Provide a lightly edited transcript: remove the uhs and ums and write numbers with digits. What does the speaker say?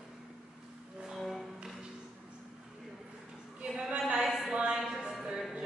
Give him a nice line to the third.